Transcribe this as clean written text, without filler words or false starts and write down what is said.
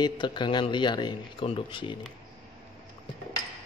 Tegangan liar ini, konduksi ini.